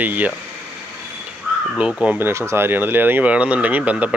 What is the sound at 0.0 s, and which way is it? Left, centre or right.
Speech, right.